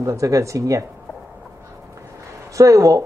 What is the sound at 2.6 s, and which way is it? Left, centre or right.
Speech, right.